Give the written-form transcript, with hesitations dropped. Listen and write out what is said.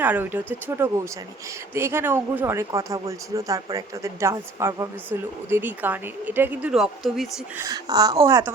আর ওইটা হচ্ছে ছোটো কৌশানি। তো এখানে অঙ্কুশ অনেক কথা বলছিল, তারপর একটা ওদের ডান্স পারফরমেন্স হলো ওদেরই গানে। এটা কিন্তু রক্তবীজ, ও হ্যাঁ।